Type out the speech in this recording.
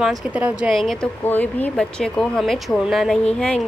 Advance की तरफ जाएंगे तो कोई भी बच्चे को हमें छोड़ना नहीं है।